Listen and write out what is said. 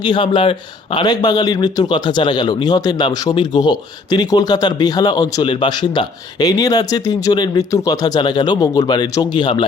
হামলার আরেক বাঙালির মৃত্যুর কথা জানা গেল। নিহতের নাম সমীর গুহ। তিনি কলকাতার বেহালা অঞ্চলের বাসিন্দা। এই নিয়ে রাজ্যে তিনজনের মৃত্যুর কথা জানা গেল মঙ্গলবারের জঙ্গি হামলায়।